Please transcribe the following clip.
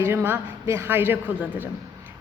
Hayrıma ve hayra kullanırım.